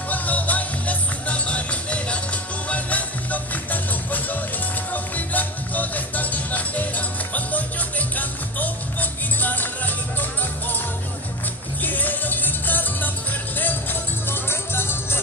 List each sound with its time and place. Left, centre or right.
0.1 s music: centre
11.8 s music: left
14.3 s music: left